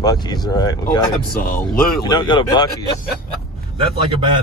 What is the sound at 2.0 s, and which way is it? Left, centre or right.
Speech, centre.